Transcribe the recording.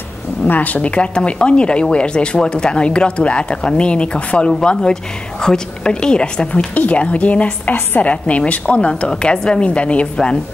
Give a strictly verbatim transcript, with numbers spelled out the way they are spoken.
Második lettem, hogy annyira jó érzés volt utána, hogy gratuláltak a nénik a faluban, hogy, hogy, hogy éreztem, hogy igen, hogy én ezt, ezt szeretném, és onnantól kezdve minden évben.